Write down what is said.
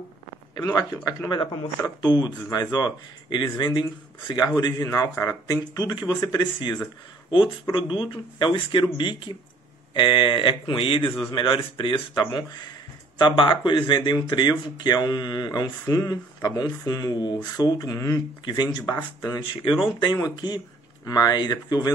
Aqui não vai dar pra mostrar todos, mas ó, eles vendem cigarro original, cara. Tem tudo que você precisa. Outros produtos é o isqueiro Bic, é com eles os melhores preços, tá bom? Tabaco, eles vendem um trevo, que é um fumo, tá bom? Um fumo solto, que vende bastante. Eu não tenho aqui, mas é porque eu vendo.